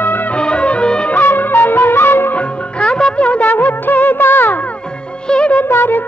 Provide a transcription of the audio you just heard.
खाँदा पिउँदा उठ्दा हिँड्दा।